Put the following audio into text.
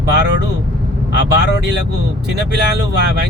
బారోడు. ఆ బారోడీలకు చిన్నపిల్లలు.